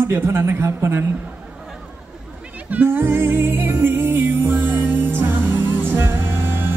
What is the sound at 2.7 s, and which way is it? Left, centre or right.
Music, right.